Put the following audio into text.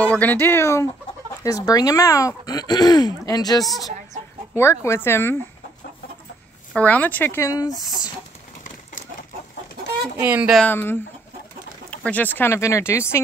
What we're gonna do is bring him out and just work with him around the chickens. And we're just kind of introducing